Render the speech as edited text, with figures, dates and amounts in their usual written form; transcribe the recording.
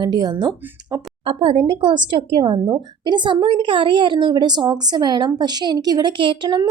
വന്നു. അപ്പോൾ അതിന്റെ കോസ്റ്റൊക്കെ വന്നു. പിന്നെ സംഭവം എനിക്കറിയായിരുന്നു ഇവിടെ സോക്സ് വേണം, പക്ഷേ എനിക്കിവിടെ കയറ്റണം.